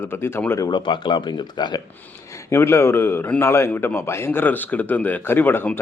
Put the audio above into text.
பற்றி தமிழர் எவ்வளோ பார்க்கலாம் அப்படிங்கிறதுக்காக எங்கள் வீட்டில் ஒரு 2 நாளாக எங்கள் வீட்டம்மா பயங்கர ரிஸ்க் எடுத்து இந்த கறிவடகம்